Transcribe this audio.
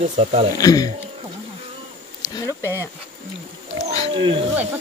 Sợ ta lại. Lúc bé.